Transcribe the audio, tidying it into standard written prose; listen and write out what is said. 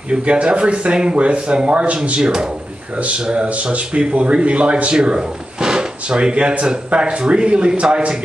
You get everything with a margin 0, because such people really like 0. So you get it packed really tight together.